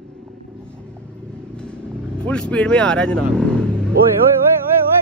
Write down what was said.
Full speed में आ रहा है जनाब। ओए ओए ओए ओए ओए।